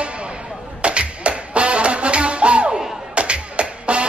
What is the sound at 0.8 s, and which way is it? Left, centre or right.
Music, right.